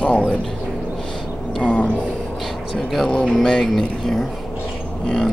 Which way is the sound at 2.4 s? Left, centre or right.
Centre.